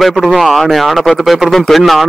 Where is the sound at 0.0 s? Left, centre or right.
Centre.